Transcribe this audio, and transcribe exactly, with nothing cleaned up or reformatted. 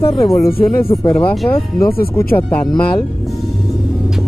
Estas revoluciones super bajas no se escucha tan mal.